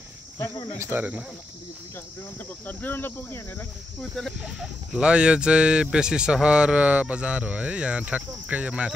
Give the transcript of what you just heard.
बिस्तारै न। ल यो चाहिँ बेसी सहर बजार हो है, यहाँ ठ्याक्कै यो माथि।